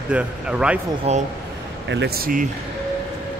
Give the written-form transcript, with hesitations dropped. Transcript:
The arrival hall, and let's see.